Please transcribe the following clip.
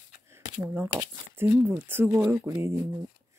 もうなんか全部都合よくリーディング。